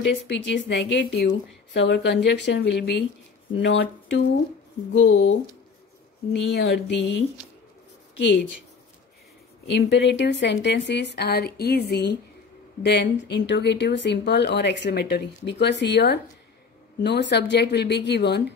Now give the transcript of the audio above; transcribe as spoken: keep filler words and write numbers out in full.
Speech is negative, so our conjunction will be not to go near the cage. Imperative sentences are easy than interrogative, simple or exclamatory, because here no subject will be given.